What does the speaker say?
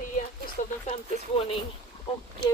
Det är Gustav V:s våning och.